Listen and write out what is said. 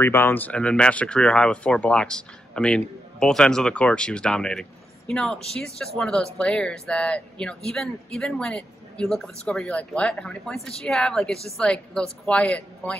Rebounds, and then matched a career high with 4 blocks. I mean, both ends of the court, she was dominating. You know, she's just one of those players that, you know, even when you look up at the scoreboard, you're like, what? How many points did she have? Like, it's just like those quiet points.